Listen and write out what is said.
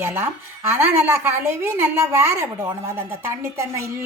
ஆனால் நல்லா கழுவி நல்லா வேற விடணும். அதில் அந்த தண்ணித்தன்மை.